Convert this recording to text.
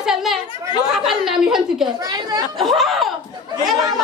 উঠা পারি না আমি এখান থেকে। হ্যাঁ।